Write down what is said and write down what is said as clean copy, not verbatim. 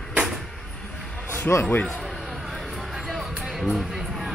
希望有位置。